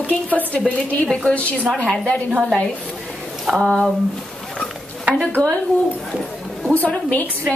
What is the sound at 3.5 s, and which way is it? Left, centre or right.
Speech, centre.